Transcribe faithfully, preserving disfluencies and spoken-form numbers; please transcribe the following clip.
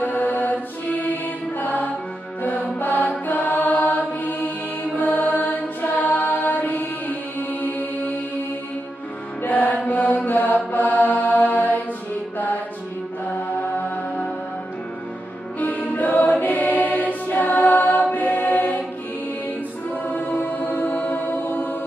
Tercinta, tempat kami mencari dan menggapai cita-cita. Indonesia Banking School.